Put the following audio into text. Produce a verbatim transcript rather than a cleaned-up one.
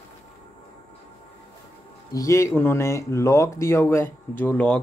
ये उन्होंने लॉक दिया हुआ है, जो लॉक।